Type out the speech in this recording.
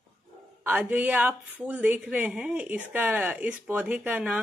आज जो ये आप फूल देख रहे हैं, इस पौधे का नाम।